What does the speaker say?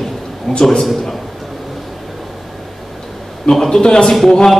Koncové svetlá. No a toto je asi pohľad.